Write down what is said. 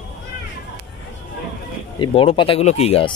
এই বড় পাতাগুলো কি গাছ?